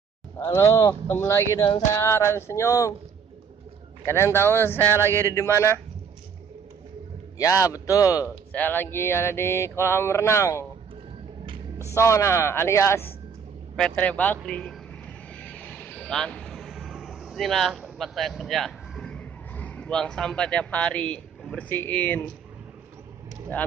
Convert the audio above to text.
Halo, ketemu lagi dengan saya Raffi Senyum. Kalian tahu saya lagi ada di mana? Ya betul, saya lagi ada di kolam renang Pesona alias Petre Bakri. Kan? Inilah tempat saya kerja. Buang sampah tiap hari, bersihin. Dan